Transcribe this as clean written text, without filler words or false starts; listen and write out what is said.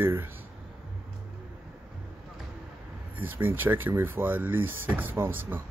Serious. He's been checking me for at least 6 months now.